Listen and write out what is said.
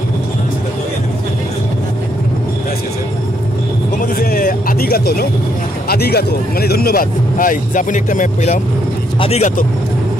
Como dice arigato, no? Arigato মানে ধন্যবাদ। High, জাপানি একটা ম্যাপ পেলাম, আদিগাতো।